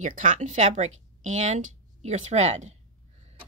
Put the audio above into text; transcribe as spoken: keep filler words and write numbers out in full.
Your cotton fabric and your thread.